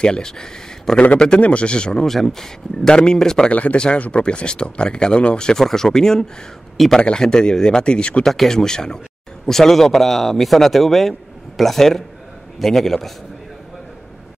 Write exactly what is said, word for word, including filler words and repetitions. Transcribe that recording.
Sociales. Porque lo que pretendemos es eso, ¿no? O sea, dar mimbres para que la gente se haga su propio cesto, para que cada uno se forje su opinión y para que la gente debate y discuta, que es muy sano. Un saludo para Mi Zona T V, placer de Iñaki López.